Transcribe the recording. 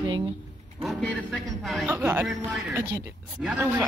Okay, the second time. Oh god, I can't do this.